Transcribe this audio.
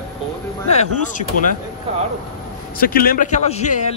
Podre, mas é rústico, né? É caro. Isso aqui lembra aquela GL.